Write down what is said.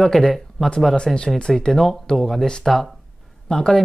わけで松原選手についての動画でした。アカデ